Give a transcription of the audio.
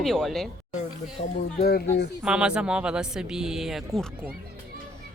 Равіолі. Мама замовила собі курку.